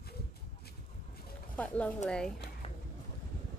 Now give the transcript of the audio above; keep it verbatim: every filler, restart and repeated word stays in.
Quite lovely.